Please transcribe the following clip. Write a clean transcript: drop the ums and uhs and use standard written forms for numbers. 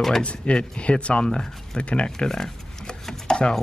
Otherwise it hits on the connector there. So